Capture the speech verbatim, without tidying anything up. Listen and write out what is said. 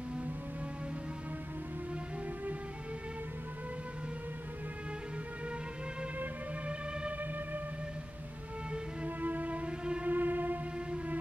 (no speech)